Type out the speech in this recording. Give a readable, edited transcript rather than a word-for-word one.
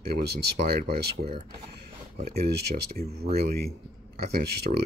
It was inspired by a square, but it is just a really, I think it's just a really